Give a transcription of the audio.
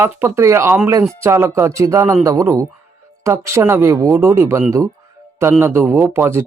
ಆಸ್ಪತ್ರೆಯ ಆಂಬುಲೆನ್ಸ್ ಚಾಲಕ ಚಿದಾನಂದ್ ಅವರು ತಕ್ಷಣವೇ ಓಡೋಡಿ ಬಂದು ತನ್ನದು ಓ ಪಾಸಿಟಿವ್.